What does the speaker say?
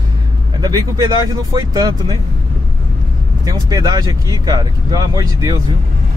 Ainda bem que o pedágio não foi tanto, né? Tem uns pedágios aqui, cara, que pelo amor de Deus, viu?